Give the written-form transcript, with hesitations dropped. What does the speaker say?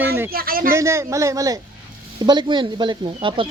Hindi, mali, mali. Ibalik mo yan, ibalik mo. Apat.